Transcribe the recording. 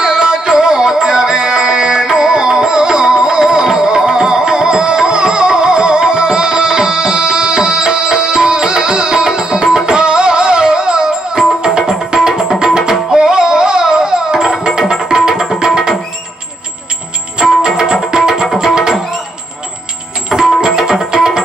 ಚೋದ್ಯವೇನು.